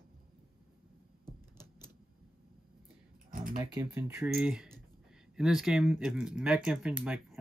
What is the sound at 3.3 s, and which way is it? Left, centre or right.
Typing, right.